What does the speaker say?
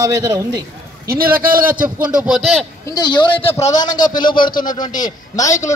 ఆవేదన ఉంది. ఇన్ని రకాలుగా చెప్పుకుంటూ పోతే ఇంకా ఎవరైతే ప్రధానంగా పిలువబడుతున్నటువంటి నాయకులు.